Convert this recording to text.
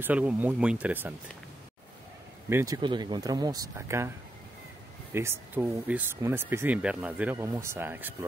Hizo algo muy muy interesante. Miren chicos lo que encontramos acá. Esto es como una especie de invernadero. Vamos a explorar.